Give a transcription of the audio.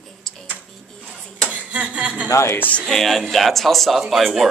Chavez. Nice, and that's how South by works.